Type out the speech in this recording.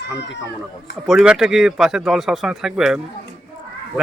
শান্তি কামনা করছি। পরিবারটা কি পাশের দল সবসময় থাকবে?